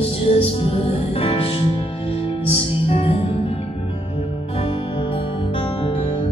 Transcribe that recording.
Just brush the ceiling.